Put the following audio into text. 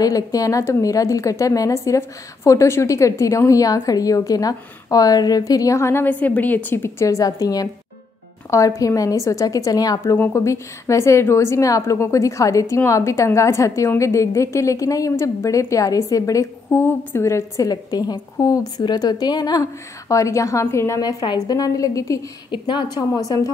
लगते हैं ना, तो मेरा दिल करता है मैं ना सिर्फ फ़ोटोशूट ही करती रहूँ यहाँ खड़ी होके ना। और फिर यहाँ ना वैसे बड़ी अच्छी पिक्चर्स आती हैं। और फिर मैंने सोचा कि चलें आप लोगों को भी, वैसे रोज़ ही मैं आप लोगों को दिखा देती हूँ, आप भी तंग आ जाते होंगे देख देख के, लेकिन ना ये मुझे बड़े प्यारे से बड़े खूबसूरत से लगते हैं, खूबसूरत होते हैं ना। और यहाँ फिर ना मैं फ्राइज़ बनाने लगी थी, इतना अच्छा मौसम था।